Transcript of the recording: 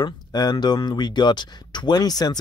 And we got 20 cents.